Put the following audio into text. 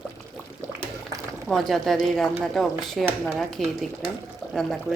মজাদার এই রান্নাটা অবশ্যই আপনারা খেয়ে দেখবেন, রান্না করে।